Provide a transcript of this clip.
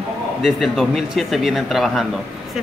Desde el 2007 vienen trabajando.